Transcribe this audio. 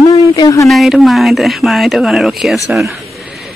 মা এতিয়া অহা নাই, এইটো মা আইতাৰ কাৰণে ৰখি আছোঁ আৰু।